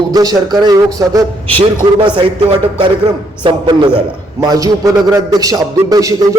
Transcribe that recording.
दुग्ध शर्करा योग साधत शीरखुर्मा साहित्य वाटप कार्यक्रम संपन्न झाला. माजी उपनगराध्यक्ष अब्दुलभाई शेख यांच्या.